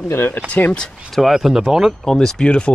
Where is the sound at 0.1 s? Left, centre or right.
Left.